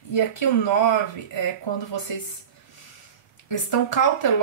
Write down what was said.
E aqui o 9 é quando vocês estão cautelosos.